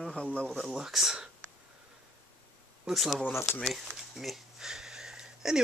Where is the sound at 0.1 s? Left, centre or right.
Left.